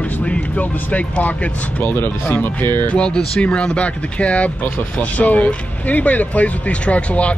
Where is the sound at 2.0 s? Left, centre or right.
Left.